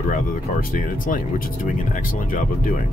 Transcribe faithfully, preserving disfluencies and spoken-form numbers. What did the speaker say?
Rather the car stay in its lane, which it's doing an excellent job of doing.